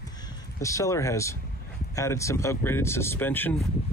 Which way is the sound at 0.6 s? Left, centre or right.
Centre.